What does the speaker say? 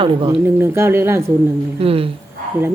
นี่บ่ นี่119เลขล่าง01นี่ อืม นี่ละ